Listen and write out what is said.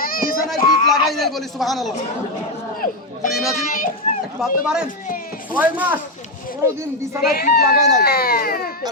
বিছানায় পিঠ লাগাই নাই। বলি সুবহানাল্লাহ। ইমাজিন, একটু ভাবতে পারেন, 6 মাস কোনোদিন বিছানায় পিঠ লাগাই নাই।